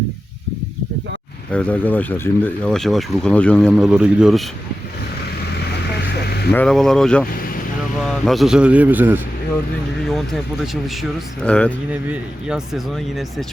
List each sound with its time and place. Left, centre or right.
1.5 s speech: centre
6.2 s vehicle: left
6.5 s speech: centre